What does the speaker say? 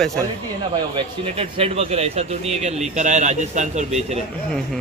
Quality है ना भाई, वैक्सीनेटेड सेट वगैरह, ऐसा तो नहीं है कि लेकर आए राजस्थान से और बेच रहे।